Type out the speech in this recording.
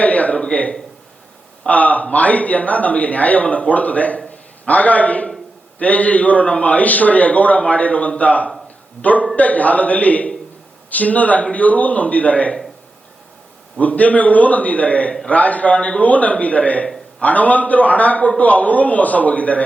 ಅದರ ಬಗ್ಗೆ ಆ ಮಾಹಿತಿಯನ್ನ ನಮಗೆ ನ್ಯಾಯವನ್ನು ಕೊಡ್ತದೆ. ಹಾಗಾಗಿ ತೇಜ ಇವರು ನಮ್ಮ ಐಶ್ವರ್ಯ ಗೌಡ ಮಾಡಿರುವಂತ ದೊಡ್ಡ ಜಾಲದಲ್ಲಿ ಚಿನ್ನದ ಅಂಗಡಿಯವರು ನೊಂದಿದ್ದಾರೆ, ಉದ್ಯಮಿಗಳೂ ನೊಂದಿದ್ದಾರೆ, ರಾಜಕಾರಣಿಗಳೂ ನಂಬಿದ್ದಾರೆ, ಹಣವಂತರು ಹಣ ಕೊಟ್ಟು ಅವರೂ ಮೋಸ ಹೋಗಿದ್ದಾರೆ.